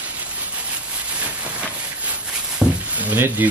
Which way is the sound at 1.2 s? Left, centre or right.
Right.